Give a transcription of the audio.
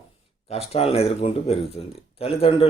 కష్టాలను ఎదుర్కొంటూ పెరుగుతుంది. తల్లిదండ్రులు.